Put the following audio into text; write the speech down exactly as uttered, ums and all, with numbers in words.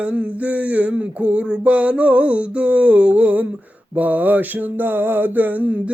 Döndüğüm kurban olduğum, başına döndüğüm.